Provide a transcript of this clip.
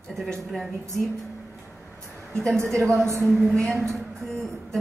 Através do programa BipZip. E estamos a ter agora um segundo momento que